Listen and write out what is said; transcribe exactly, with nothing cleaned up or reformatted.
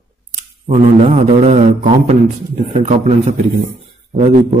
ஒன்றும் இல்லை, அதோட காம்பனன்ட்ஸ் டிஃப்ரெண்ட் காம்பனன்ட்ஸாக பிரிக்கணும். அதாவது இப்போ.